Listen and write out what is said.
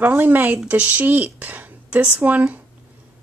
I've only made the sheep, this one.